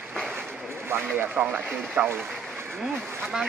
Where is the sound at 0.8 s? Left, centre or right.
Right.